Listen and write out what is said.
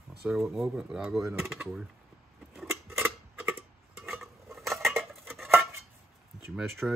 I said I wasn't gonna open it, but I'll go ahead and open it for you. Get your mesh tray.